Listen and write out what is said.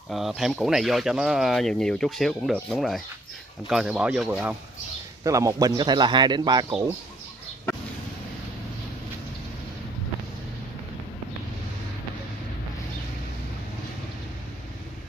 Thêm củ này vô cho nó nhiều nhiều chút xíu cũng được, đúng rồi. Anh coi thử bỏ vô vừa không? Tức là một bình có thể là 2 đến 3 củ.